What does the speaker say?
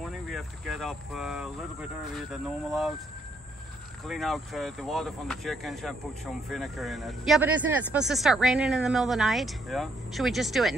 Morning we have to get up a little bit earlier than normal out, clean out the water from the chickens and put some vinegar in it. Yeah, but isn't it supposed to start raining in the middle of the night? Yeah. Should we just do it